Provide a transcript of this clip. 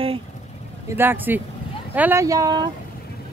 Εντάξει. Έλα, γεια.